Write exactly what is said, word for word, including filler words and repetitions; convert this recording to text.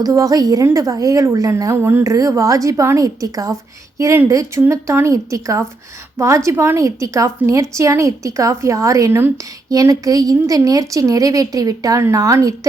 பொதுவாக இரண்டு வகைகள் உள்ளன. ஒன்று வாஜிபான இஃதிகாஃப், இரண்டு சுன்னத்தான இஃதிகாஃப். வாஜிபான இஃதிகாஃப் நேர்ச்சையான இஃதிகாஃப். யாரேனும் எனக்கு இந்த நேர்ச்சையை நிறைவேற்றி விட்டால் நான் இத்தனை.